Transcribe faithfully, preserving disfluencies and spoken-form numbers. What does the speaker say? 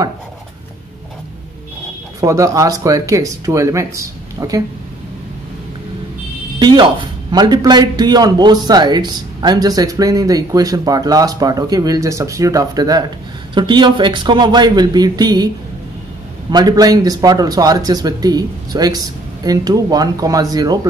For the r square case, two elements. Okay, T of, multiply T on both sides. I'm just explaining the equation part, last part. Okay, we'll just substitute after that. So T of x comma y will be T, multiplying this part also R H S with T, so x into one comma zero.